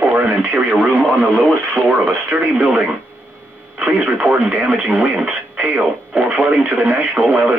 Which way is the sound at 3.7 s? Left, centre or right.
Right.